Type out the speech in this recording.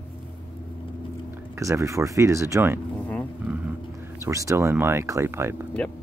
Because every 4 feet is a joint. So we're still in my clay pipe. Yep.